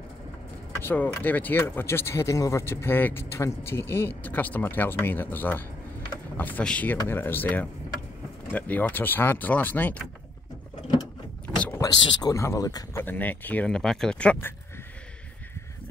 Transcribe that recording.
So, David here, we're just heading over to peg 28. The customer tells me that there's a fish here. Well, there it is there, that the otters had last night. So let's just go and have a look. I've got the net here in the back of the truck.